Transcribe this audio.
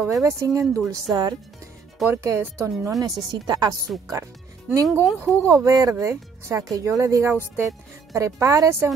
Bebe sin endulzar, porque esto no necesita azúcar. Ningún jugo verde, o sea que yo le diga a usted, prepárese.